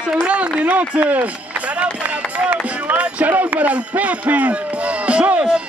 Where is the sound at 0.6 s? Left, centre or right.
Right.